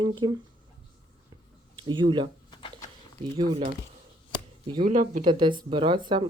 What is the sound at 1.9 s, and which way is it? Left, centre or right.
Speech, centre.